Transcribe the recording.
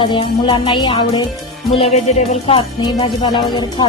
द्या, मुलांनाही आवडेल. मुलं व्हेजिटेबल खात नाही, भाजीपाला वगैरे खात.